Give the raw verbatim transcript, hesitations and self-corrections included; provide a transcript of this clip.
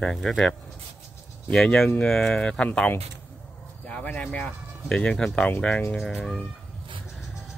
Càng rất đẹp. Nghệ nhân Thanh Tòng. Chào mấy anh em nha. Nghệ nhân Thanh Tòng đang.